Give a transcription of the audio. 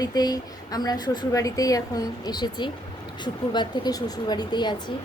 আমরা শ্বশুরবাড়িতেই এখন এসেছি, শুক্রবার থেকে শ্বশুরবাড়িতেই আছি।